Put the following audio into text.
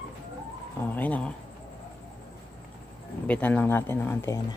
Okay na oh. Kabitan lang natin ng antena.